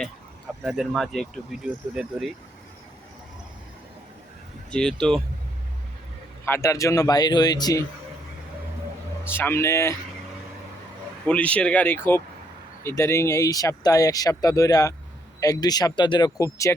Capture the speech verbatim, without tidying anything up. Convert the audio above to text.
আপনাদের মাঝে একটু ভিডিও তুলে ধরি। যেহেতু হাঁটার জন্য বাইর হয়েছি, সামনে পুলিশের গাড়ি খুব ইদানিং এই সপ্তাহে এক সপ্তাহ ধরে, এক দুই সপ্তাহ ধরে খুব চেক।